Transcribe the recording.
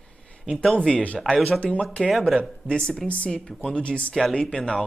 Então, veja, aí eu já tenho uma quebra desse princípio, quando diz que a lei penal